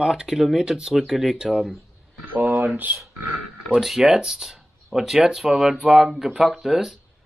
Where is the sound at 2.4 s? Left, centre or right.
Right.